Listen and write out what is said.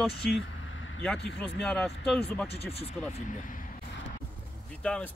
Ilości, jakich rozmiarach, to już zobaczycie wszystko na filmie. Witamy.